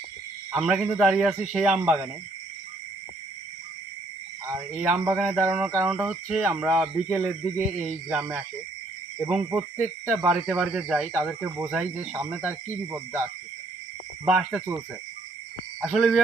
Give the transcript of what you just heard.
আমরা কিন্তু দাঁড়িয়ে আছি সেই আম বাগানে। আর এই আম বাগানে দাঁড়ানোর কারণটা হচ্ছে আমরা বিকেলের দিকে এই গ্রামে আসি এবং প্রত্যেকটা বাড়িতে বাড়িতে যাই, তাদেরকে বোঝাই যে সামনে তার কি বিপদটা আসতেছে বা আসতে চলছে। আসলে।